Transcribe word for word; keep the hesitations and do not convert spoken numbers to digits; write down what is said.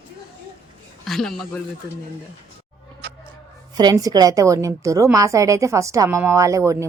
అన్నమ్మ గొలుగుతుంది ఏందో. ఫ్రెండ్స్, ఇక్కడైతే ఒడి నింపుతుర్రు. మా సైడ్ అయితే ఫస్ట్ అమ్మమ్మ వాళ్ళే ఒడి.